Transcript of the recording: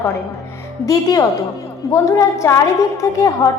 করেন। দ্বিতীয়ত বন্ধুরা, চারিদিক থেকে হঠাৎ